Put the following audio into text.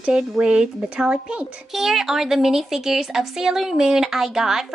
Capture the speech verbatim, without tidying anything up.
With metallic paint. Here are the minifigures of Sailor Moon I got.